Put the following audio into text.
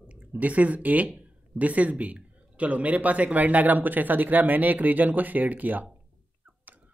This is A, this is B. चलो मेरे पास एक वेन डायग्राम कुछ ऐसा दिख रहा है, मैंने एक रीजन को शेड किया।